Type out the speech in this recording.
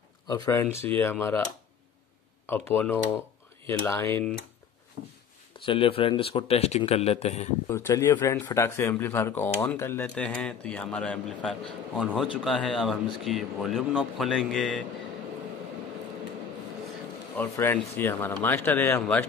और फ्रेंड्स ये हमारा अपोनो, ये लाइन। तो चलिए फ्रेंड इसको टेस्टिंग कर लेते हैं। तो चलिए फ्रेंड फटाक से एम्पलीफायर को ऑन कर लेते हैं। तो ये हमारा एम्पलीफायर ऑन हो चुका है। अब हम इसकी वॉल्यूम नॉब खोलेंगे। और फ्रेंड्स ये हमारा मास्टर है, हम।